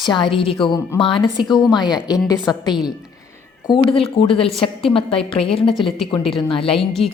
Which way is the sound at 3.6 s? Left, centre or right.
Centre.